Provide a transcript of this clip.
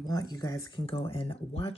Want you guys can go and watch.